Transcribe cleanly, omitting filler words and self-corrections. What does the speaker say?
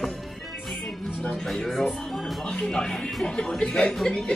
なんかいろいろ意外と見て。